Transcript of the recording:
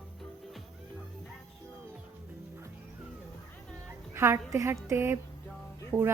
হাঁটতে হাঁটতে পুরো।